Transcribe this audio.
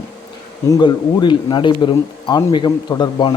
உங்கள் ஊரில் நடைபெறும் ஆன்மீகம் தொடர்பான.